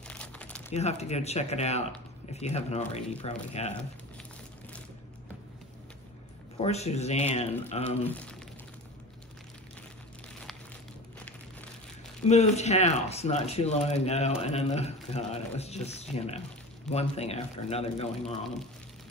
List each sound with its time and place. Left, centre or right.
0.1 s crumpling: centre
0.7 s speech: left
6.6 s speech: left
8.1 s speech: centre
12.3 s speech: left